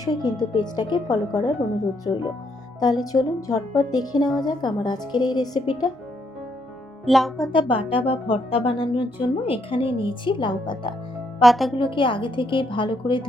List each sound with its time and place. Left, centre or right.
0.0 s speech: centre
2.8 s speech: centre
7.0 s speech: centre
7.5 s speech: left
11.3 s speech: centre
11.8 s speech: left